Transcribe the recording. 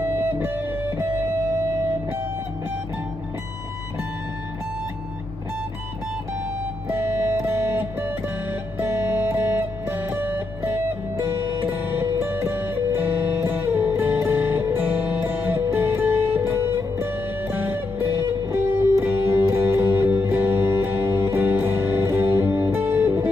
(no speech)